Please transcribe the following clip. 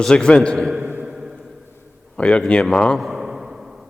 Konsekwentnie. A jak nie ma,